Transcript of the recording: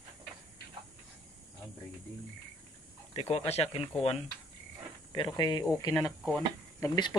Ah, breeding. Ti kuha kasi akin kuan. Pero kay okay na nakuan. Nag-dispose.